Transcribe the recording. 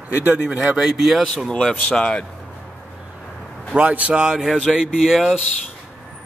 It doesn't even have ABS on the left side. Right side has ABS.